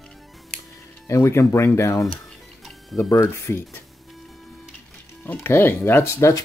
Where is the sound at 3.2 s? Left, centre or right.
Left.